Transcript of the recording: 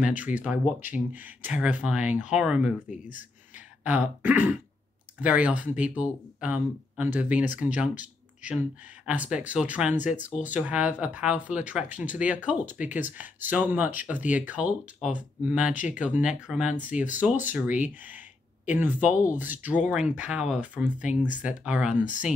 Documentaries, by watching terrifying horror movies. Very often people under Venus conjunction aspects or transits also have a powerful attraction to the occult, because so much of the occult, of magic, of necromancy, of sorcery involves drawing power from things that are unseen.